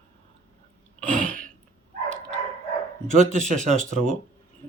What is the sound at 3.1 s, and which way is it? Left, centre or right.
Speech, right.